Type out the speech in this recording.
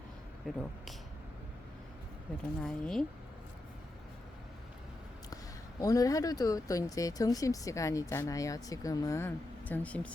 요렇게 요런 아이. 오늘 하루도 또 이제 점심시간이잖아요. 지금은 점심.